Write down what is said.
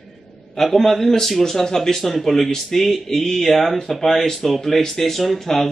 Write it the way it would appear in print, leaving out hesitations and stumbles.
Ακόμα δεν είμαι σίγουρος αν θα μπει στον υπολογιστή ή αν θα πάει στο PlayStation. Θα